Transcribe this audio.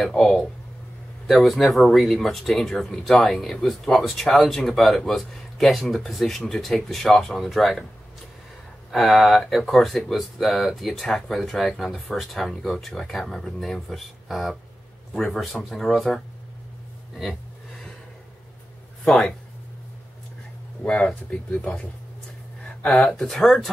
At all. There was never really much danger of me dying. It was what was challenging about it was getting the position to take the shot on the dragon. Of course, it was the attack by the dragon on the first town you go to. I can't remember the name of it. River something or other. Eh. Fine. Wow, it's a big blue bottle. The third